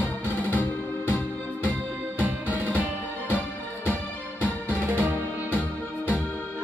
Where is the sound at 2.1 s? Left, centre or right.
Right.